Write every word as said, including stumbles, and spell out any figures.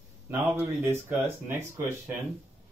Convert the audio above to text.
Now we will discuss next question.